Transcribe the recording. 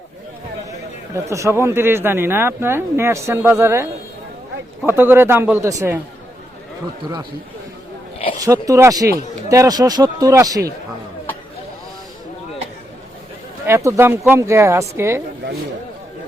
এটা তো সব 29 দানি না? আপনি নিয়ে আসছেন বাজারে, কত করে দাম বলতেছে? 70-80। 70-80, 1370-80। এত দাম কম কে আজকে?